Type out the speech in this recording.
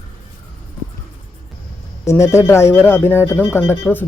ഇന്നത്തെ driver അഭിനേട്ടനും conductor.